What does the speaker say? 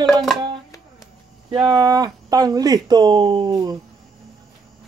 Blanca. Ya están listos.